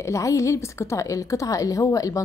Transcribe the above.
العيل يلبس القطعة اللي هو.